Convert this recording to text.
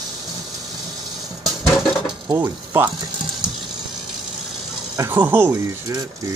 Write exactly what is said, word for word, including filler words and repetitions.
Holy fuck. Holy shit, dude.